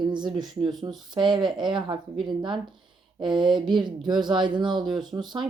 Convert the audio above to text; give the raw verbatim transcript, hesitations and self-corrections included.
Düşünüyorsunuz. F ve E harfi birinden bir göz aydını alıyorsunuz. Sanki